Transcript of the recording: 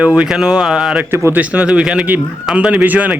ওইখানেও আরেকটি প্রতিষ্ঠান আছে, ওইখানে কি আমদানি বেশি হয় নাকি?